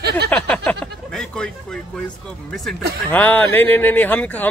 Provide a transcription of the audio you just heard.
नहीं, कोई इसको मिस इंटरप्रेट। हाँ, नहीं, नहीं, नहीं, नहीं, हम।